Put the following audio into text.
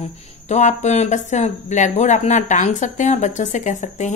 तो आप बस ब्लैक बोर्ड अपना टांग सकते हैं और बच्चों से कह सकते हैं।